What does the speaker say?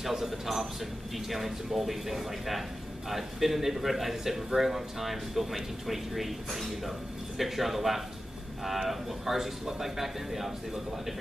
Details at the top, some detailing, some molding, things like that. It's been in the neighborhood, as I said, for a very long time. It was built in 1923. You can see in the picture on the left what cars used to look like back then. They obviously look a lot different.